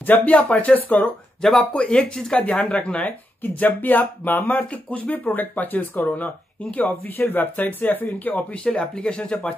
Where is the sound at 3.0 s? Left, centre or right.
Left.